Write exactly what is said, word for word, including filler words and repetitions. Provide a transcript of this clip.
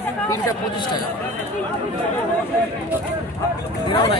তিনটা পঁচিশ টাকা।